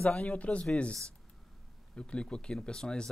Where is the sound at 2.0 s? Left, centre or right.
Centre.